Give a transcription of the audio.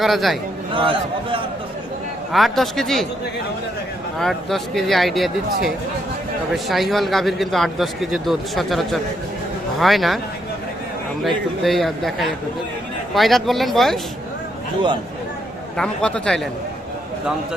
করা যায়। আচ্ছা, 8-10 KG, 8-10 KG idea দিচ্ছে। তবে শাহিওয়াল গাভীর কিন্তু 8-10 কেজি দুধ সচরাচর হয় না। আমরা একটু দেখাই আপনাদের। কয় দাঁত বললেন বয়স? জুয়ান। দাম কত চাইলেন? দাম।